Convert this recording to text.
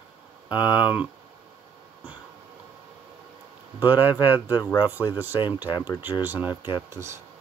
But I've had roughly the same temperatures, and I've kept this.